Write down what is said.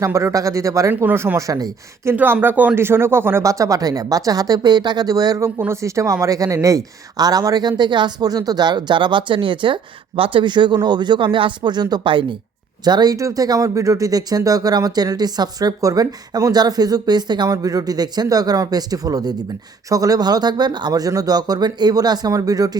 নাম্বারেও টাকা দিতে পারেন, কোনো সমস্যা নেই। কিন্তু আমরা কন্ডিশনে কখনো বাচ্চা পাঠাই না। বাচ্চা হাতে পেয়ে টাকা দেবো এরকম কোনো সিস্টেম আমার এখানে নেই। আর আমার এখান থেকে আজ পর্যন্ত যারা বাচ্চা নিয়েছে, বাচ্চা বিষয়ে কোনো অভিযোগ আমি আজ পর্যন্ত পাইনি। যারা ইউটিউব থেকে আমার ভিডিওটি দেখছেন, দয়া করে আমার চ্যানেলটি সাবস্ক্রাইব করবেন এবং যারা ফেসবুক পেজ থেকে আমার ভিডিওটি দেখছেন, দয়া করে আমার পেজটি ফলো দিয়ে দিবেন। সকলে ভালো থাকবেন, আমার জন্য দোয়া করবেন। এই বলে আজকে আমার ভিডিওটি।